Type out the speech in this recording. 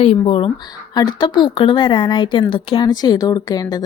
കഴിയുമ്പോഴും അടുത്ത പൂക്കൾ വരാനായിട്ട് എന്തൊക്കെയാണ് ചെയ്തു കൊടുക്കേണ്ടത്.